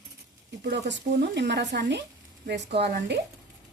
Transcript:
ఇప్పుడు ఒక స్పూను నిమ్మరసాన్ని వేసుకోవాలండి.